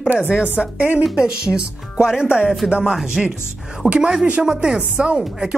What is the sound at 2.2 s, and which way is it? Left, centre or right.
Music, left.